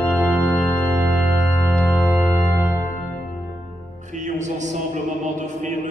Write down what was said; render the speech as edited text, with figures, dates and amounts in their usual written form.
Prions ensemble au moment d'offrir le